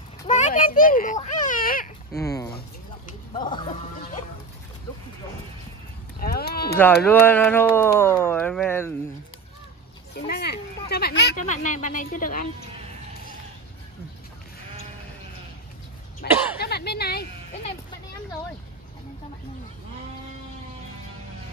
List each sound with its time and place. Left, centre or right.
0.3 s a sound: left
2.1 s speech: centre
6.1 s a sound: left
6.8 s speech: centre
10.1 s speech: left
16.2 s speech: left